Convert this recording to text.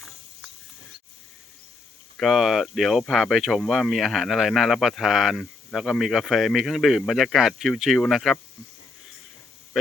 ก็เดี๋ยวพาไปชมว่ามีอาหารอะไรน่ารับประทาน แล้วก็มีกาแฟมีเครื่องดื่มบรรยากาศชิลๆนะครับ